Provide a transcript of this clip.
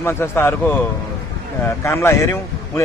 संस्थाहरूको कामलाई हेऱ्यौँ।